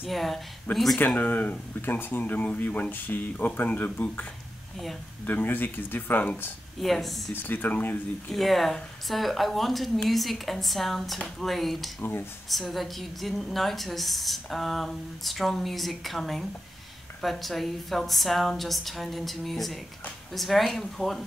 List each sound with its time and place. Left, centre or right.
0.0 s a woman's voice: centre
0.9 s speech: left
6.8 s a woman's voice: centre
7.3 s speech: left
8.3 s a woman's voice: centre
12.0 s speech: left
12.4 s a woman's voice: centre